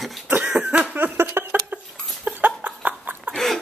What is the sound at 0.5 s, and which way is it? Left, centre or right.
Cough, right.